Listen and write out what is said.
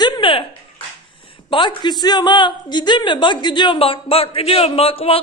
Mi? Bak küsüyorum ha. Gideyim mi? Bak gidiyorum bak. Bak gidiyorum bak bak.